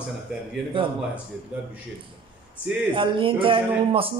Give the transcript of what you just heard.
Sənədlərini, yeni qanun layihəsi verdilər, bir şey etdilər. Siz əlilliyin təyin olunmasını.